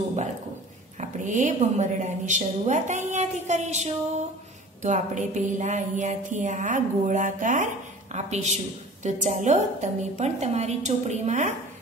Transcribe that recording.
બાળકો, આપણે ભમરડાની શરૂઆત અહીંયાથી કરીશું. તો આપણે પહેલા અહીંયાથી આ ગોળાકાર આપીશું. તો ચાલો, તમે પણ તમારી ચોપડીમાં.